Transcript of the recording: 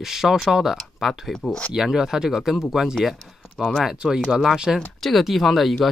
稍稍的把腿部沿着它这个根部关节往外做一个拉伸，这个地方的一个。